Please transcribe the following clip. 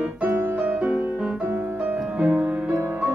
(no speech)